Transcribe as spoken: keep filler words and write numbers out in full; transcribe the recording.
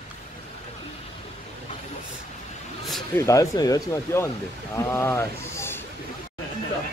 나였으면 여자친구랑 뛰어왔는데. 아, 씨.